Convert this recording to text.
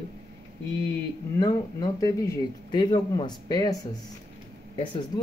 E não teve jeito. Teve algumas peças, essas duas.